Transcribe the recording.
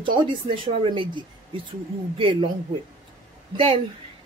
With all this natural remedy, you will go a long way. Then.